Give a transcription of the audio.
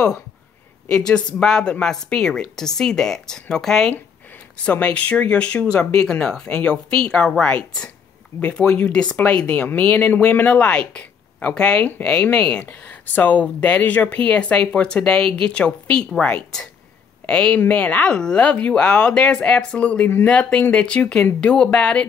It just bothered my spirit to see that, okay? So make sure your shoes are big enough and your feet are right before you display them, men and women alike, okay? Amen. So that is your PSA for today. Get your feet right. Amen. I love you all. There's absolutely nothing that you can do about it.